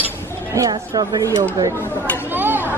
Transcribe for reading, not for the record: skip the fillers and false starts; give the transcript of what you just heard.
Yeah, strawberry yogurt.